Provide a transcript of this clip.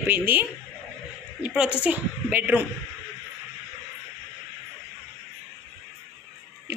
అయిపోయింది. ఇప్పుడు వచ్చేసి బెడ్రూమ్.